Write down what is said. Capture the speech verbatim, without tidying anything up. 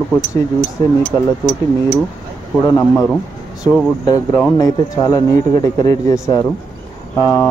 వచ్చి చూస్తే మీ కళ్ళతోటి మీరు కూడా నమ్మరు. సో గ్రౌండ్ అయితే చాలా నీట్గా డెకరేట్ చేశారు.